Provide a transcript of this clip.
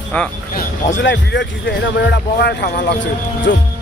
हजुरलाई भिडियो खिच्ने होइन, म एउटा बवाल ठाउँमा लग्छु। जाउँ।